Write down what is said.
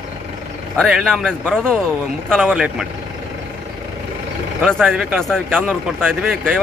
ಅರೆ ಎರಡನೇ ಆಂಬುಲೆನ್ಸ್ ಬರೋದು ಮುಕ್ಕಾಲು ಅವರ್ ಲೇಟ್ ಮಾಡಿ ಕಳಿಸ್ತಾ ಇದ್ವಿ, ಕ್ಯಾಲ್ನೂರು ಕೊಡ್ತಾ ಇದ್ವಿ. ಕೈ.